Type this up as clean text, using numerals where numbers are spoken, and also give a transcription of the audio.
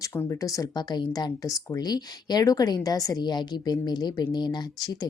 ಹಚ್ಕೊಂಡ್ಬಿಟ್ಟು ಸ್ವಲ್ಪ ಕೈಯಿಂದ ಅಂಟಿಸ್ಕೊಳ್ಳಿ. ಎರಡು ಕಡೆಯಿಂದ ಸರಿಯಾಗಿ ಬೆಂದಮೇಲೆ ಬೆಣ್ಣೆಯನ್ನು ಹಚ್ಚಿ.